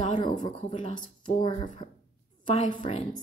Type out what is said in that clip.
Daughter over COVID lost 4 of her 5 friends.